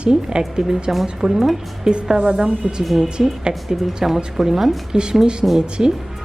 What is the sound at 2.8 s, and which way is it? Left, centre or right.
A woman's voice, centre.